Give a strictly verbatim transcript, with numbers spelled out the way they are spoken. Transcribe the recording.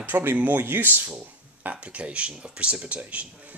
Probably more useful application of precipitation.